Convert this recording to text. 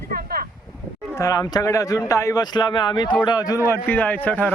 तर आमच्याकडे अजून टाईम असल्यामुळे आम्ही थोडं अजून वरती जायचं ठरवलं.